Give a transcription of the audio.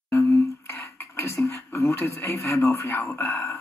Christine, we moeten het even hebben over jouw